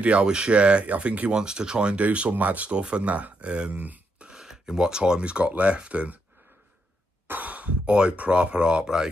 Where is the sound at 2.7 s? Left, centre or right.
Right.